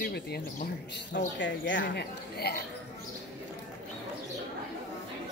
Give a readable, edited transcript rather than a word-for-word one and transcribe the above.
At the end of March. Okay, yeah. Yeah.